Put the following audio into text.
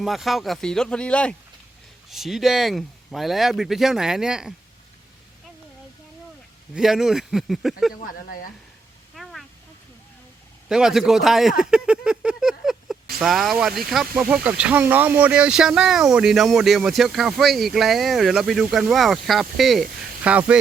มาเข้ากับสีรถพอดีเลย สีแดงไปแล้วบิดไปเที่ยวไหนอันเนี้ย จะไปเที่ยวนู่นอ่ะ เที่ยวนู่น ไปจังหวัดอะไรอะ จังหวัดสุโขทัย จังหวัดสุโขทัย สวัสดีครับมาพบกับช่องน้องโมเดล Channel วันนี้น้องโมเดลมาเที่ยวคาเฟ่อีกแล้ว เดี๋ยวเราไปดูกันว่าคาเฟ่